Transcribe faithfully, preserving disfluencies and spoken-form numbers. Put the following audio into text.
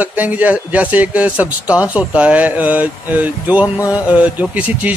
सकते हैं कि जैसे एक सब्सटेंस होता है जो हम जो किसी चीज़।